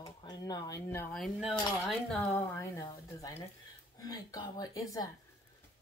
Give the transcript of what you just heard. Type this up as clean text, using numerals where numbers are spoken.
I know, I know, I know, I know, I know. Designer. Oh my god, what is that?